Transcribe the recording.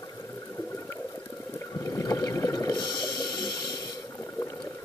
(no speech)